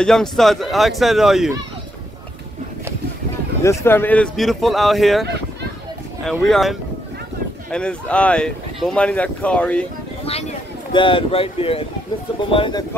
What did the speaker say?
Young stars, how excited are you? Yes, family, it is beautiful out here. And we are, and it's I, Bomani Dakari, Dad right there. And Mr. Bomani Dakari.